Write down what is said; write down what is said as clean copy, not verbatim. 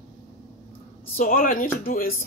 So all I need to do is